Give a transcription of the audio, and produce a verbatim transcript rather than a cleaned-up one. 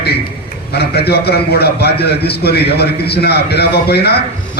మనం ప్రతి ఒక్కరం కూడా బాధ్యత తీసుకొని ఎవరు పిలిచినా పిలవకపోయినా.